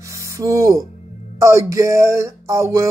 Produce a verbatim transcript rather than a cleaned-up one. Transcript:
Fool. Again, I will.